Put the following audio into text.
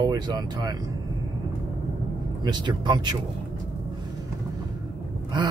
Always on time. Mr. Punctual.